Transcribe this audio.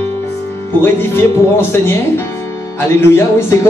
Pour édifier, pour enseigner. Alléluia, oui, c'est quoi?